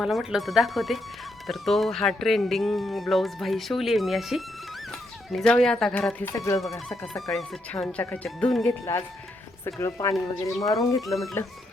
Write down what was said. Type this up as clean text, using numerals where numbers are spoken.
मला म्हटलं होतं दाखवते, तर तो हा ट्रेंडिंग ब्लाऊज भाई शिवली आहे मी अशी. आणि जाऊया आता घरात. हे सगळं बघा, सकाळ सकाळी असं छान चकाचक धुवून घेतलं आज, सगळं पाणी वगैरे मारून घेतलं म्हटलं.